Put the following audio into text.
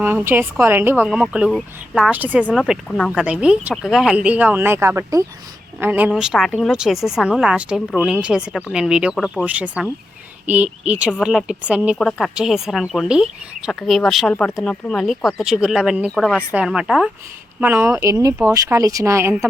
చేసుకోవాలండి. వంగ మొక్కలు లాస్ట్ సీజన్లో పెట్టుకున్నాం కదా, ఇవి చక్కగా హెల్తీగా ఉన్నాయి కాబట్టి నేను స్టార్టింగ్లో చేసేసాను. Last time pruning చేసేటప్పుడు నేను వీడియో కూడా పోస్ట్ చేశాను. ఈ చివర్ల టిప్స్ అన్నీ కూడా కట్ చేసేసారనుకోండి, చక్కగా ఈ వర్షాలు పడుతున్నప్పుడు మళ్ళీ కొత్త చిగుర్లు అవన్నీ కూడా వస్తాయన్నమాట. మనం ఎన్ని పోషకాలు ఇచ్చినా ఎంత